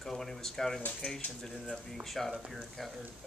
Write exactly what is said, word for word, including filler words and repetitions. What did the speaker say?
When he was scouting locations, it ended up being shot up here in Cal- or